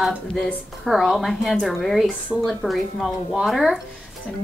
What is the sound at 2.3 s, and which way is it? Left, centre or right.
Speech, centre.